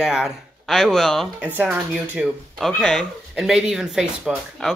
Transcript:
Dad. I will. And send it on YouTube. Okay. And maybe even Facebook.